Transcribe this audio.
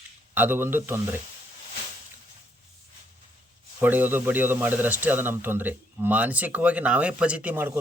ಅದು ಒಂದು ತೊಂದರೆ. ಹೊಡೆಯೋದು ಬಡಿಯೋದು ಮಾಡಿದ್ರಷ್ಟೇ ಅದು ನಮ್ಮ ತೊಂದರೆ. ಮಾನಸಿಕವಾಗಿ ನಾವೇ ಫಜೀತಿ ಮಾಡ್ಕೋ.